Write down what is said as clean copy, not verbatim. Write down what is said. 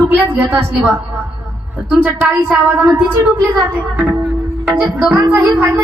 डुकल्याच घेत असली बा, तर तुमच्या टाळीच्या आवाजानं तिची डुकली जाते. म्हणजे दोघांचाही फायदा.